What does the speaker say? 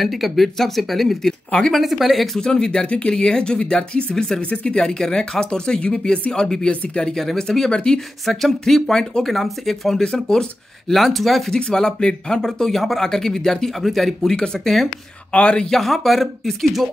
Update सबसे पहले मिलती है। आगे बढ़ने से पहले एक सूचना विद्यार्थियों के लिए है, जो विद्यार्थी सिविल सर्विसेज की तैयारी कर रहे हैं, खासतौर से यूपीपीएससी और बीपीएससी की तैयारी कर रहे हैं, सभी अभ्यर्थी सक्षम 3.0 के नाम से एक foundation course launch हुआ है फिजिक्स वाला प्लेटफॉर्म पर। तो यहाँ पर आकर के विद्यार्थी अपनी तैयारी पूरी कर सकते हैं। और यहाँ पर इसकी जो